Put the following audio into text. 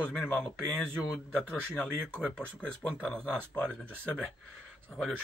Minimalnu penziju, da troši na lijekove, pošto koje spontano zna par između sebe, zahvaljujući.